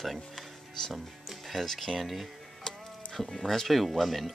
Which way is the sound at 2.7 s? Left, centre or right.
Centre.